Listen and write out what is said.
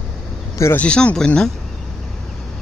Pero así son, pues, ¿no?